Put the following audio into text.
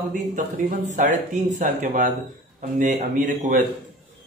तकरीबन 3.5 साल के बाद हमने अमीर कुवैत।